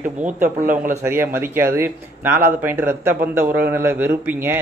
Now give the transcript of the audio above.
மூத்த பிள்ளை உங்களை சரியாக மதிக்காது. நாலாவது பாயிண்ட், ரத்த பந்த உறவுகளை வெறுப்பீங்க.